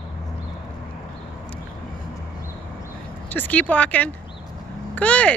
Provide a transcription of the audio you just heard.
Just keep walking. Good.